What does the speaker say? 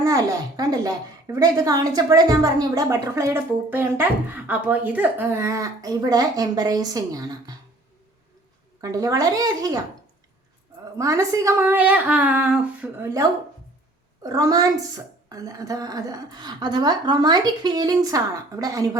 അല്ലേ, കണ്ടില്ലേ? ഇവിടെ ഇത് കാണിച്ചപ്പോഴേ ഞാൻ പറഞ്ഞു ഇവിടെ ബട്ടർഫ്ലൈയുടെ പൂപ്പയുണ്ട്. അപ്പോൾ ഇത് ഇവിടെ എംബറേസിങ് ആണ്. കണ്ടില്ലേ? വളരെയധികം മാനസികമായ ലവ് റൊമാൻസ് അഥവാ റൊമാൻറ്റിക് ഫീലിങ്സ് ആണ് ഇവിടെ.